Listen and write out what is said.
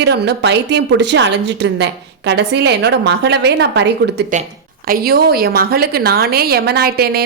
பைத்தியம் பிடிச்சி அலைஞ்சிட்டு இருந்தேன். கடைசியில என்னோட மகளவே நான் பறி கொடுத்துட்டேன். ஐயோ, என் மகளுக்கு நானே எமனாயிட்டேனே.